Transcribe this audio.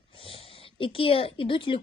Які йдуть.